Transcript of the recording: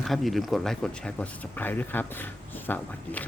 ครับอย่าลืมกดไลค์กดแชร์กด subscribe ด้วยครับ สวัสดีครับ